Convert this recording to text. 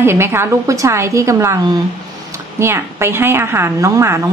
เห็นไหมคะลูกผู้ชายที่กำลัง เนี่ยไปให้อาหารน้องหมาน้อง